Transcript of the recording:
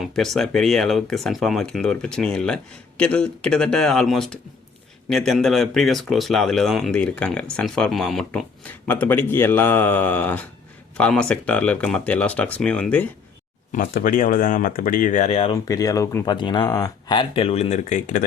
பெருசாக பெரிய அளவுக்கு சன்ஃபார்மாக்கு எந்த ஒரு பிரச்சனையும் இல்லை. கிட்டத்தட்ட ஆல்மோஸ்ட் நேற்று எந்த ப்ரீவியஸ் க்ளோஸில் அதில் தான் வந்து இருக்காங்க சன்ஃபார்மா மட்டும். மற்றபடிக்கு எல்லா ஃபார்மா செக்டாரில் இருக்க மற்ற எல்லா ஸ்டாக்ஸுமே வந்து மற்றபடி அவ்வளோதாங்க. மற்றபடி வேறு யாரும் பெரிய அளவுக்குன்னு பார்த்தீங்கன்னா ஏர்டெல் விழுந்திருக்கு. கிட்டத்தட்ட.